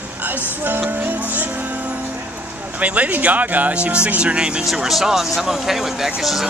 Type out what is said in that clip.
I mean, Lady Gaga, she sings her name into her songs. I'm okay with that because she's a